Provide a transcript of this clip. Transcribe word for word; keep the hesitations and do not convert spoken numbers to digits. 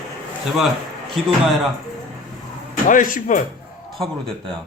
제발 기도나 해라. 아이 씨발. 탑으로 됐다 야.